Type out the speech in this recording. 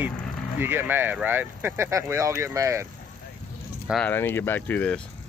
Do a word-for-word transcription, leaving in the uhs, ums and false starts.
You get mad, right? We all get mad. All right, I need to get back to this.